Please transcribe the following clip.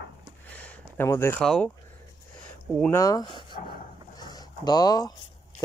Le hemos dejado una, dos,